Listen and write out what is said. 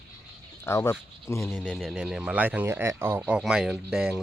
เอาแบบนี่มาไล่ทางเนี้ยแอะออกใหม่แดง